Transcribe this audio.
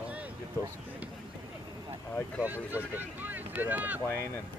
You get those eye covers like you get on the plane and.